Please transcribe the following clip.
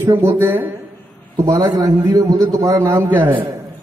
में बोलते हैं तुम्हारा, हिंदी में बोलते हैं तुम्हारा नाम क्या है।